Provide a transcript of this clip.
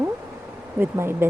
With my best.